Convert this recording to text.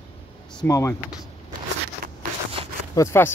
Small maintenance. But fast.